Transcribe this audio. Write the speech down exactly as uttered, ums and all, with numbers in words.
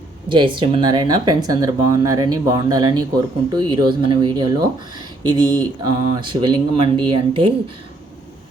జై శ్రీమన్నారాయణ. ఫ్రెండ్స్ అందరు బాగున్నారని, బాగుండాలని కోరుకుంటూ ఈరోజు మన వీడియోలో ఇది శివలింగం అండి. అంటే.